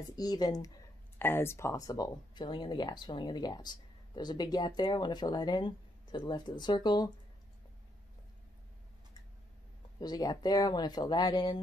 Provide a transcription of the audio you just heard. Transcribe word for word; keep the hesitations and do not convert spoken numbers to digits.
As even as possible. Filling in the gaps, filling in the gaps. There's a big gap there. I want to fill that in to the left of the circle. There's a gap there. I want to fill that in.